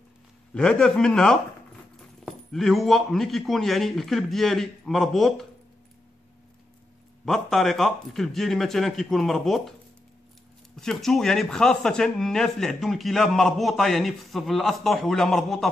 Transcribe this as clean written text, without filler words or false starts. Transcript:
الهدف منها اللي هو ملي كيكون يعني الكلب ديالي مربوط بهذه الطريقة، الكلب ديالي مثلا كيكون مربوط، surtout يعني بخاصة الناس اللي عندهم الكلاب مربوطة يعني في الأسطح ولا مربوطة.